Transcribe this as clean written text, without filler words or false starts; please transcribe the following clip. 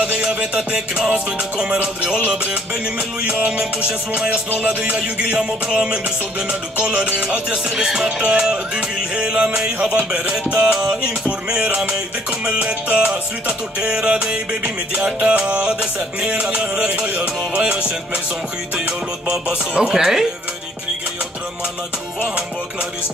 Jag vet att det är knas, för det kommer aldrig hålla brev. Benny med lojal, men på känslorna jag snålade. Jag ljuger, jag mår bra, men du såg det när du kollade. Allt jag ser är smärta, du vill hela mig. Haval berätta, informera mig, det kommer lätta. Sluta tortera dig, baby, mitt hjärta hade sett ner. Jag bröt vad jag lovar, jag känt mig som skit. Jag låt babba sova. Okej. Lever i kriget, jag drömmarna grova. Han vaknar i.